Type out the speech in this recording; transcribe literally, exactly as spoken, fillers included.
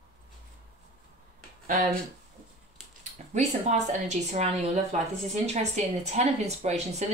Um, recent past energy surrounding your love life. This is interesting. The Ten of Inspiration. So